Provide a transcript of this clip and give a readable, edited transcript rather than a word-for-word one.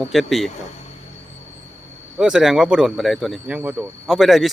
6-7 ปี ครับ เออแสดงว่าบ่โดนปานใดตัวนี้ ยังบ่โดน เอาไปได้